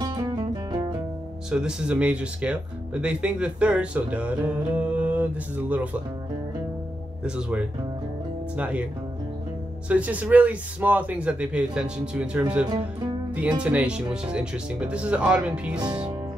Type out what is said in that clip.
So this is a major scale, but they think the third, so da da da, this is a little flat. This is where it's not here. So it's just really small things that they pay attention to in terms of the intonation, which is interesting. But this is an Ottoman piece.